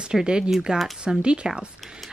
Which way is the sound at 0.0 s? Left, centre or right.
Right.